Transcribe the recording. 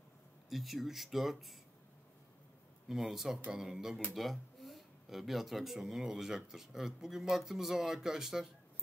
2, 3, 4 numaralı safkanların da burada bir atraksiyonları olacaktır. Evet, bugün baktığımız zaman arkadaşlar.